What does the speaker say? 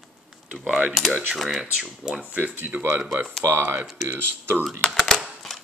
Divide, you got your answer. 150 divided by 5 is 30.